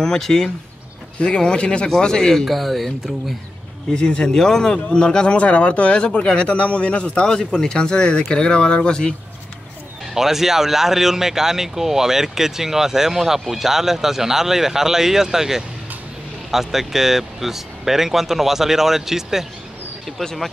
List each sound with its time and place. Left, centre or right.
0.0 s speech: centre
2.4 s speech: centre
3.9 s speech: left
10.1 s speech: centre
20.2 s speech: centre